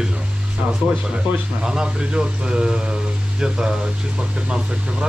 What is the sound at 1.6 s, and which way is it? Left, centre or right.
Speech, centre.